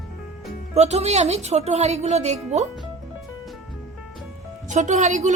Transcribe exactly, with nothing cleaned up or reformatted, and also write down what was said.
প্রথমেই আমি ছোট হাঁড়িগুলো দেখব। ছোট হাঁড়িগুলো।